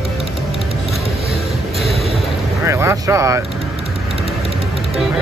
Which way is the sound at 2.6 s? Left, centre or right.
Centre.